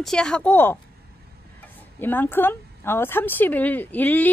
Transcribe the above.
하고 이만큼 31, 1,